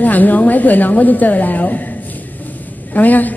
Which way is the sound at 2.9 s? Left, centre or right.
Left.